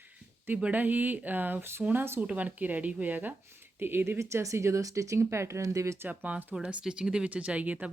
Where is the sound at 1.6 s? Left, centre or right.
Right.